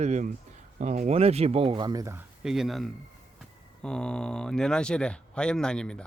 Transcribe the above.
원 없이 보고 갑니다. 여기는 내나실의 화엽란입니다.